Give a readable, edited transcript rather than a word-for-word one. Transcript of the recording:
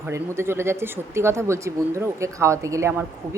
ঘরের মধ্যে চলে যাচ্ছে। সত্যি কথা বলছি বন্ধুরা, ওকে খাওয়াতে গেলে আমার খুবই।